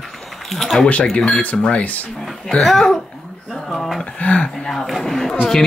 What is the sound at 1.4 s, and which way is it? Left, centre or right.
Speech, left.